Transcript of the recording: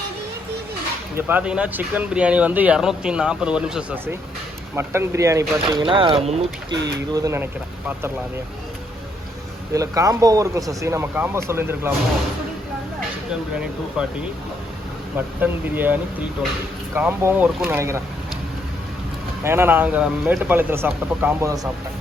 இங்கே பார்த்தீங்கன்னா சிக்கன் பிரியாணி வந்து 240. ஒரு நிமிஷம் சசி. மட்டன் பிரியாணி பார்த்தீங்கன்னா 320ன்னு நினைக்கிறேன். பார்த்துடலாம் அதே. இதில் காம்போவும் இருக்கும் சசி. நம்ம combo சொல்லியிருந்துருக்கலாமோ? Chicken biryani 240, mutton biryani 320. காம்போவும் இருக்கும்னு நினைக்கிறேன். ஏன்னா நான் அங்கே மேட்டுப்பாளையத்தில் சாப்பிட்டப்போ காம்போ தான் சாப்பிட்டேன்.